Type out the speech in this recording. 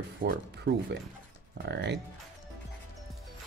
For proven. All right.